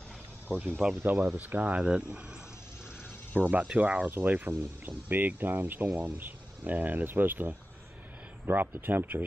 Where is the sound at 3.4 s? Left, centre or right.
Right.